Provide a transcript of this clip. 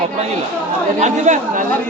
കുഴപ്പമില്ല. നല്ല.